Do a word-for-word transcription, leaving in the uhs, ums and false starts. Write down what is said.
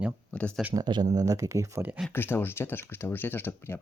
Bo to jest też na, na, na takiej folie. Kryształ życia też, kryształ życia też do kupienia.